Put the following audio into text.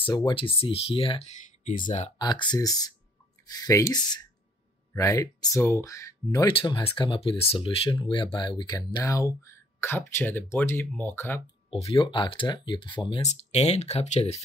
So what you see here is a axis face, right? So Noitom has come up with a solution whereby we can now capture the body mockup of your actor, your performance, and capture the